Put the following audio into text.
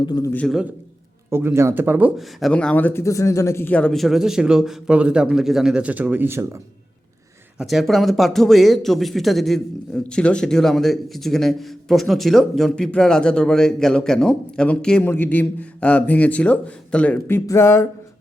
নতুন নতুন বিষয়গুলো অগ্রিম জানাতে পারবো এবং আমাদের তৃতীয় শ্রেণীর জন্য কী কী আরও বিষয় রয়েছে সেগুলো পরবর্তীতে আপনাদেরকে জানিয়ে দেওয়ার চেষ্টা করবো ইনশাল্লাহ। আচ্ছা, এরপর আমাদের পাঠ্য বইয়ে 24 পৃষ্ঠা যেটি ছিল সেটি হলো আমাদের কিছু এখানে প্রশ্ন ছিল, যেমন পিঁপড়া রাজা দরবারে গেল কেন এবং কে মুরগি ডিম ভেঙেছিল। তাহলে পিঁপড়ার